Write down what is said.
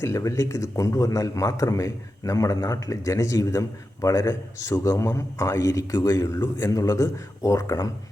ലെവലിലേക്ക് ഇത് കൊണ്ടുവന്നാൽ മാത്രമേ നമ്മുടെ നാട്ടിലെ ജനജീവിതം വളരെ സുഗമം ആയിരിക്കുകയുള്ളൂ എന്നുള്ളത് ഓർക്കണം.